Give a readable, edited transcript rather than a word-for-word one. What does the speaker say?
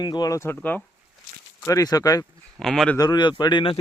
વાળો છંટકાવ કરી શકાય. અમારે જરૂરિયાત પડી નથી.